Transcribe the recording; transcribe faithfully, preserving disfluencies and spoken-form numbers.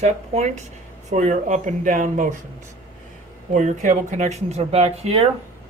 Set points for your up and down motions. All your cable connections are back here.